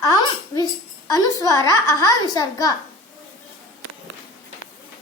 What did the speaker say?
ಅಂ ಅನುಸ್ವಾರ, ಅಹ ವಿಸರ್ಗ.